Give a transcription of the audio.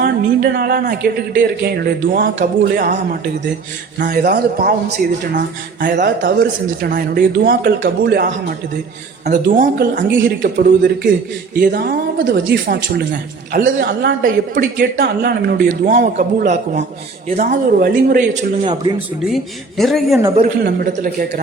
நீண்ட நாளாக நான் கேட்டுக்கிட்டே இருக்கேன், என்னுடைய துவா கபூலே ஆக மாட்டேங்குது. நான் ஏதாவது பாவம் செய்துட்டேனா, நான் ஏதாவது தவறு செஞ்சுட்டேனா, என்னுடைய துவாக்கள் கபூலே ஆக மாட்டுது. அந்த துவாக்கள் அங்கீகரிக்கப்படுவதற்கு ஏதாவது வஜீஃபா சொல்லுங்க, அல்லது அல்லாட்ட எப்படி கேட்டால் அல்லாஹ் நம்மளுடைய துவாவை கபூல் ஆக்குவான், ஏதாவது ஒரு வழிமுறையை சொல்லுங்க அப்படின்னு சொல்லி நிறைய நபர்கள் நம்மிடத்துல கேட்குறாங்க.